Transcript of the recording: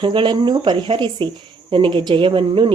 ಪರಿಹರಿಸಿ ನನಗೆ ಜಯವನ್ನು.